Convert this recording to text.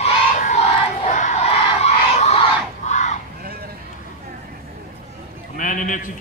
Command and execute.